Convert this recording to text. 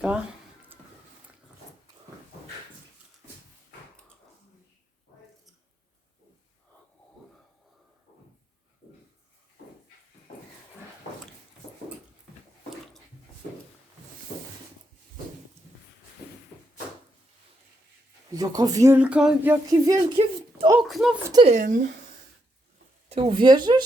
Jaka wielka, jakie wielkie okno w tym. Ty uwierzysz?